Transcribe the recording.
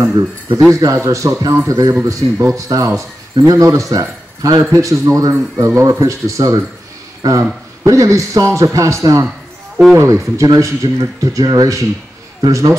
Group. But these guys are so talented, they're able to sing both styles. And you'll notice that. Higher pitch is northern, lower pitch to southern. But again, these songs are passed down orally from generation to generation. There's no